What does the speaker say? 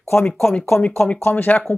Come, come, come, come, come, já era.